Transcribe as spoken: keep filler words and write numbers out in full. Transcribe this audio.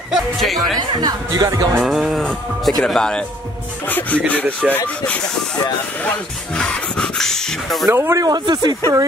Jay, you going in? No. You gotta go in. Uh, thinking about it. You can do this, Jay. Yeah. Nobody wants to see three.